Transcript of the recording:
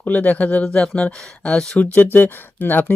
করলে দেখা যাবে যে আপনার সূর্যের যে আপনি